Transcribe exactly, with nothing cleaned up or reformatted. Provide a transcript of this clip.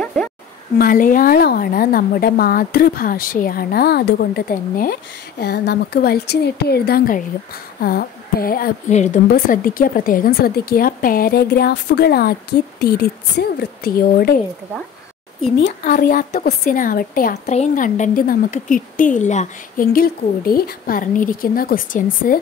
മലയാളമാണ് നമ്മുടെ മാതൃഭാഷയാണ്. അതുകൊണ്ട് തന്നെ നമുക്ക് വലിച്ചു നീട്ടി എഴുതാൻ കഴിയും. എഴുതുമ്പോൾ ശ്രദ്ധിക്കുക, പ്രത്യേകം ശ്രദ്ധിക്കുക, പാരഗ്രാഫുകളാക്കി തിരിച്ച് വൃത്തിയോടെ എഴുതുക. ഇനി അറിയാത്ത ക്വസ്റ്റ്യൻ ആവട്ടെ, അത്രയും കണ്ടൻറ്റ് നമുക്ക് കിട്ടിയില്ല എങ്കിൽ കൂടി പറഞ്ഞിരിക്കുന്ന ക്വസ്റ്റ്യൻസ്.